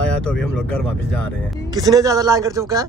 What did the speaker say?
आया तो अभी हम लोग घर वापस जा रहे हैं। किसने ज्यादा लांगर चुका है?